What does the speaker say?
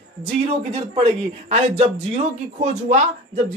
Zero की जरूरत पड़ेगी। यानी जब जीरो की खोज हुआ, जब।